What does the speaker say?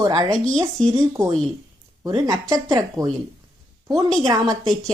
ஒரு அழகிய சிறு கோயில், ஒரு நட்சத்திர கோயில். பூண்டி கிராமத்தைச்.